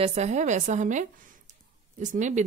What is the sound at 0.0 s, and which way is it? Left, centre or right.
A woman's voice, right.